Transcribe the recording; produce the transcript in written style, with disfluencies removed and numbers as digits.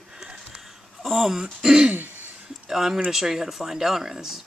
I'm going to show you how to fly in Dalaran. This is